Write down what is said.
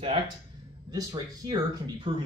Fact, this right here can be proven.